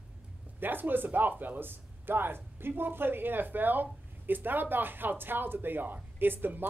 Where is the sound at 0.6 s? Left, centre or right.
Right.